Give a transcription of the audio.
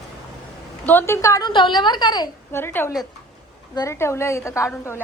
दोन तीन काढून ठेवले बरं का रे, घरी ठेवलेत, घरी ठेवले, इथं काढून ठेवले.